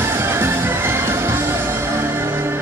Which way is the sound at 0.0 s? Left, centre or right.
Right.